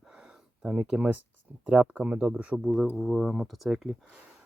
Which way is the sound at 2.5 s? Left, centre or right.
Centre.